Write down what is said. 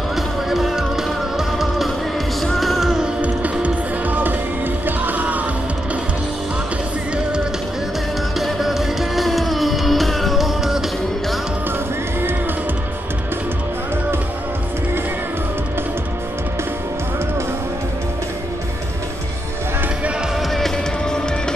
Are we bound out of our obligation? Is that all we've got? I kiss the earth and then I get to thinking. I don't wanna think, I wanna feel. How do I feel? How do I?